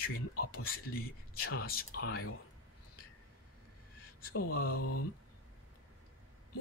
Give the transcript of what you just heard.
Between oppositely charged ions. So.